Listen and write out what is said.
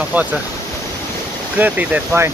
În față. Cât e de fain.